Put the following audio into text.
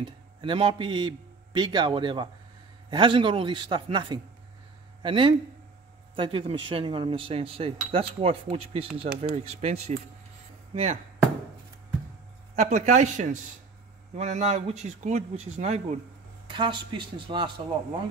And they might be bigger or whatever. It hasn't got all this stuff, nothing. And then they do the machining on them in the CNC. That's why forged pistons are very expensive. Now, applications. You want to know which is good, which is no good. Cast pistons last a lot longer.